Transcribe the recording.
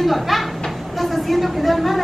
Acá? Estás haciendo quedar mal.